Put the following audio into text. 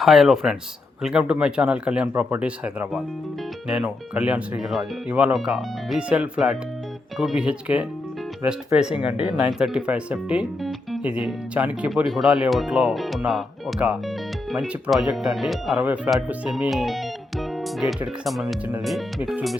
Hi, hello friends, welcome to my channel Kalyan Properties Hyderabad. నేను కళ్యాణ్ శ్రీరాజు. ఇవాళ ఒక resale flat 2 BHK west facing అండి, 935 SFT. ఇది చాణక్యపురి హుడా లేఅవుట్లో ఉన్న ఒక మంచి ప్రాజెక్ట్ అండి. 60 ఫ్లాట్లు సెమీ గేటెడ్కి సంబంధించినది మీకు చూపిస్తాను.